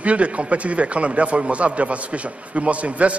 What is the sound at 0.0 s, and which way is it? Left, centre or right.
A man's voice, right.